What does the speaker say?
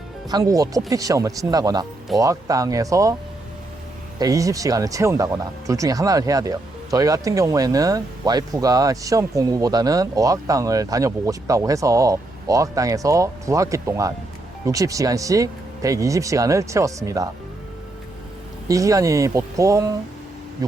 한국어 토픽 시험을 친다거나 어학당에서 120시간을 채운다거나 둘 중에 하나를 해야 돼요. 저희 같은 경우에는 와이프가 시험 공부보다는 어학당을 다녀보고 싶다고 해서 어학당에서 두 학기 동안 60시간씩 120시간을 채웠습니다. 이 기간이 보통